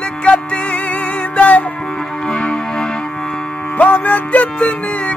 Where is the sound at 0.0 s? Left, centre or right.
Left.